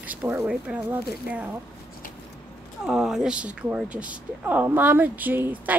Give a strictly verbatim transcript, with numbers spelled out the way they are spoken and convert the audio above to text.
Sport weight, but I love it now. Oh, this is gorgeous. Oh, Mama G, thank